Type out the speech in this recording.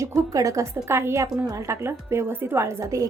खूप कडक असतं, काही आपण उन्हाला टाकलं व्यवस्थित वाळलं जाते.